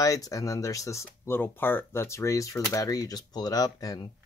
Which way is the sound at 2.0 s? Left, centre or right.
Left.